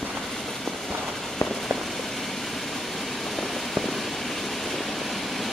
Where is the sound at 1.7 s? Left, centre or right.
Centre.